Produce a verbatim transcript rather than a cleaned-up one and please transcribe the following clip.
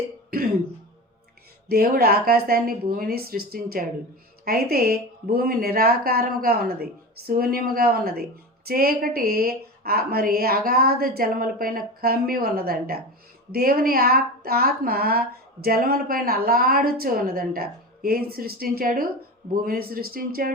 దేవుడు ఆకాశాన్ని భూమిని సృష్టించాడు. అయితే భూమి నిరాకారముగా ఉన్నది, శూన్యముగా ఉన్నది. చీకటి మరి అగాధ జలములపైన కమ్మి ఉన్నదంట. దేవుని ఆత్మ జలములపైన అల్లాడుచు ఉన్నదంట. ఏం సృష్టించాడు? భూమిని సృష్టించాడు.